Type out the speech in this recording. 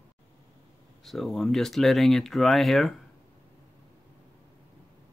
So I'm just letting it dry here.